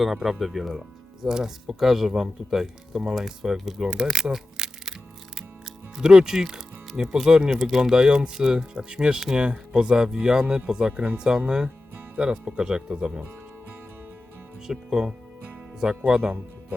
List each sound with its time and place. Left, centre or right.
0.0 s speech: centre
3.8 s music: centre
6.0 s speech: centre
7.5 s speech: centre
7.8 s speech: centre
14.7 s speech: centre